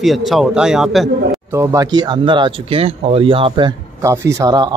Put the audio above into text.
अच्छा होता है यहाँ पे। तो बाकी अंदर आ चुके हैं और यहाँ पे काफ़ी सारा।